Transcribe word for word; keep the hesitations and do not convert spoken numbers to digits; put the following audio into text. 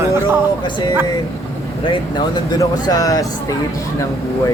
Siguro kasi right now, nandun ako sa stage ng buhay.